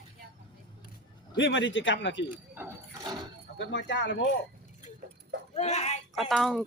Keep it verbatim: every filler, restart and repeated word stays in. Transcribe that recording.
พี่มาดีจะกลับนะพี่ เอากันมาจ้าเลยโม ก็ต้อง